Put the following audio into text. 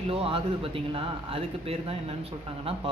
Low ஆகுது பார்த்தீங்களா, அதுக்கு பேர் தான் என்னன்னு சொல்கிறாங்கன்னா.